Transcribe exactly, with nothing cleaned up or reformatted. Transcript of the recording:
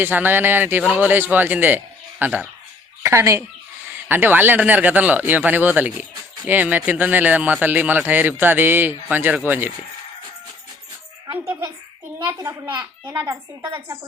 సన్నగానే కానీ టిఫిన్ బోలు వేసిపోవాల్సిందే అంటారు. కానీ అంటే వాళ్ళే అంటున్నారు గతంలో ఈమె పని కోతలికి, ఏమే తింటుందే లేదమ్మా తల్లి, మళ్ళీ టైర్ ఇప్పుతుంది పంచరుకు అని చెప్పి. అంతే ఫ్రెండ్స్, తిన్నా తినకున్నా ఏంటంటారు, చింత తెచ్చిన.